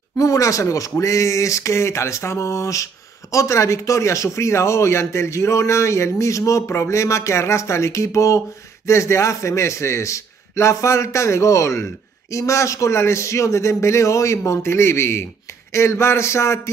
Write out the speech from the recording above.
Muy buenas amigos culés, ¿qué tal estamos? Otra victoria sufrida hoy ante el Girona y el mismo problema que arrastra al equipo desde hace meses, la falta de gol, y más con la lesión de Dembélé hoy en Montilivi. El Barça